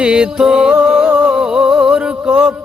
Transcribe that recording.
তোর।